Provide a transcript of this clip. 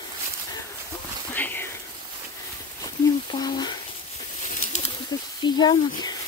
Ой, не упала. Тут такие ямки.